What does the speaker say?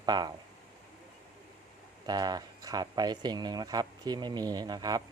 เปล่า แต่ขาดไปสิ่งหนึ่งนะครับที่ไม่มีนะครับ